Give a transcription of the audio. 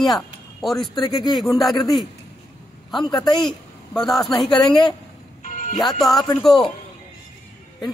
और इस तरीके की गुंडागिर्दी हम कतई बर्दाश्त नहीं करेंगे। या तो आप इनको।